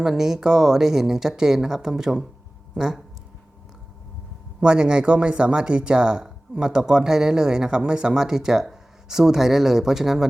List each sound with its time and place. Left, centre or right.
0.0 s speech: centre
4.6 s speech: centre